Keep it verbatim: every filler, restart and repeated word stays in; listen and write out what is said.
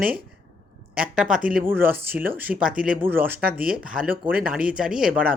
একটা পাতিলেবুর রস ছিল, সেই পাতিলেবুর রসটা দিয়ে ভালো করে নাড়িয়ে চাড়িয়ে এবার।